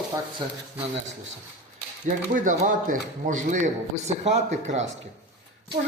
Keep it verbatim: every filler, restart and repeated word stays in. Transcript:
Так це нанеслося. Якби давати, можливо, висихати краски, може.